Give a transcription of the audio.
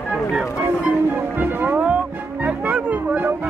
Por Dios.